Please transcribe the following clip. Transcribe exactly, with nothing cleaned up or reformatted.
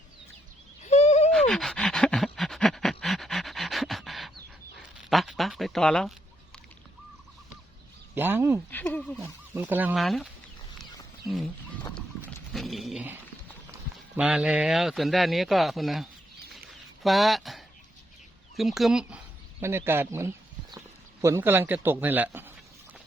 ปะปะไปต่อแล้ว ยัง มันกำลังมาแล้ว อืม นี่ มาแล้วส่วนด้านนี้ก็คุณนะ ฟ้า ครึมครึมๆบรรยากาศเหมือน ฝนกำลังจะตกนี่แหละ